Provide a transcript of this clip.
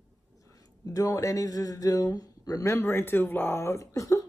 Doing what they needed to do. Remembering to vlog.